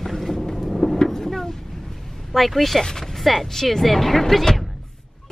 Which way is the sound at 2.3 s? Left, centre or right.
Centre.